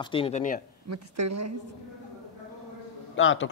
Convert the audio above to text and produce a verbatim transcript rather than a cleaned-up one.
Αυτή είναι η ταινία. Με τις τρελές. Α, το.